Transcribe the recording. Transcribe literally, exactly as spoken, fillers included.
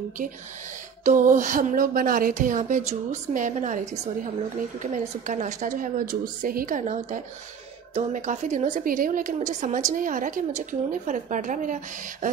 के। तो हम लोग बना रहे थे यहाँ पे जूस, मैं बना रही थी, सॉरी हम लोग नहीं, क्योंकि मैंने सुबह का नाश्ता जो है वो जूस से ही करना होता है। तो मैं काफ़ी दिनों से पी रही हूँ, लेकिन मुझे समझ नहीं आ रहा कि मुझे क्यों नहीं फ़र्क पड़ रहा। मेरा।